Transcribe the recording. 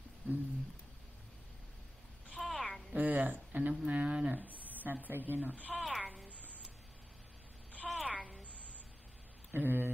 Can. អានោះមកណាសត្វស្អីគេនោះ Cans. Cans. អឺ។